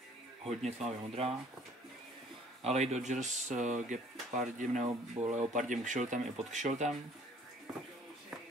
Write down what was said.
Hodně tmavě modrá. LA Dodgers s gepardím nebo leopardím kšiltem i pod kšiltem.